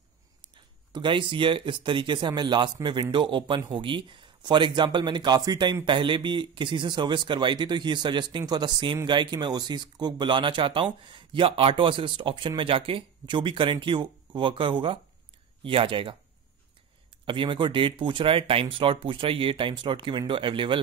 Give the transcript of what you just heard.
तो गाइस ये इस तरीके से हमें लास्ट में विंडो ओपन होगी। फॉर एग्जाम्पल मैंने काफ़ी टाइम पहले भी किसी से सर्विस करवाई थी, तो he is suggesting for the same guy कि मैं उसी को बुलाना चाहता हूँ, या auto assist option में जाके जो भी करेंटली वर्कर होगा ये आ जाएगा। अब ये मेरे को डेट पूछ रहा है, टाइम स्लॉट पूछ रहा है, ये टाइम स्लॉट की विंडो अवेलेबल।